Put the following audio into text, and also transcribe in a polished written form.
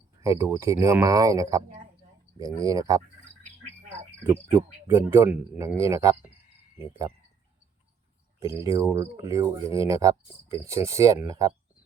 ให้ดูที่เนื้อไม้นะครับ อย่างนี้นะครับ ยุบยุบย่นย่นอย่างนี้นะครับ นี่ครับ เป็นริ้วริ้วอย่างนี้นะครับ เป็นเส้นๆนะครับ